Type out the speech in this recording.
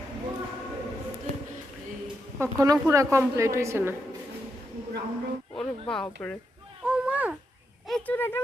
কখনো পুরা কমপ্লিট হয়েছে না। ওরে বাপরে। ও মা, এই চূড়াটা।